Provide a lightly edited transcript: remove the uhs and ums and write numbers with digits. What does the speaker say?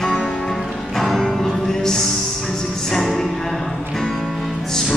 All of this is exactly how it's